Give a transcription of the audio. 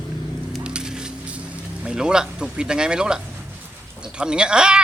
ไม่รู้ละถูกผิดยังไงไม่รู้ละ แต่ทำอย่างเงี้ย